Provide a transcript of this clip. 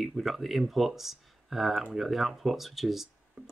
We got the inputs and we got the outputs, which is